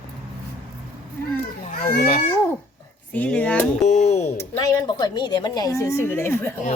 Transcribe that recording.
ลาว โอ้ สีเหลือง โอ้ ในมันบ่ค่อยมีเด้ มันใหญ่ซื่อๆ เด้เฟือง